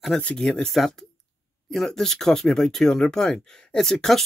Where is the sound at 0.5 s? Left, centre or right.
Centre.